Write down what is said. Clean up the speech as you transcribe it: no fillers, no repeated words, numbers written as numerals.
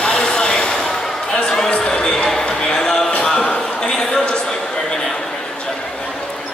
That is always going to be it for me. I love, I mean, I feel just like Jeremy Nanford in general.